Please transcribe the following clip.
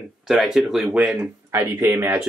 That I typically win IDPA matches.